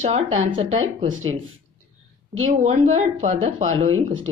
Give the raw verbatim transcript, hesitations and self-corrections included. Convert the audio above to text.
Short answer type questions. Give one word for the following questions.